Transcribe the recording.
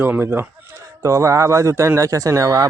જો મિત્રો, તો હવે આ બાજુ ત્રણ રાખ્યા છે ને હવે આ.